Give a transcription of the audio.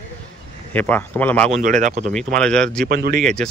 हे पहा, तुम्हाला मागून जोड्या दाखवतो मी. तुम्हाला जर जी पण जोडी घ्यायची.